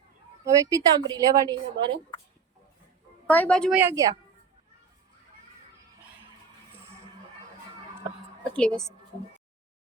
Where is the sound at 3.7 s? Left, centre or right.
Centre.